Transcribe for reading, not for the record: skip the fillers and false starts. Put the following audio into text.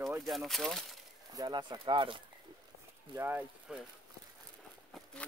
Hoy ya no son, ya la sacaron. Ya pues.